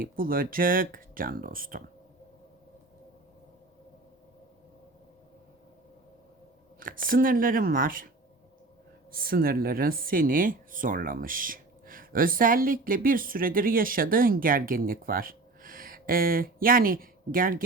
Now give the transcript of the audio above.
Bulacak can dostum. Sınırlarım var. Sınırların seni zorlamış. Özellikle bir süredir yaşadığın gerginlik var. Yani gerginlik.